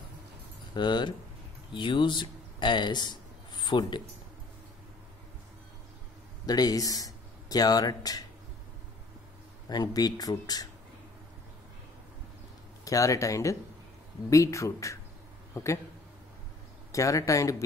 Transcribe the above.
Are used as food, that is carrot and beetroot. Carrot and beetroot. Okay, carrot and